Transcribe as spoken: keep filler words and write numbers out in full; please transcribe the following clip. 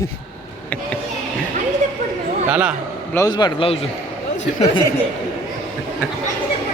ಅಲ್ಲ, blouse ಬಾಡು, blouse.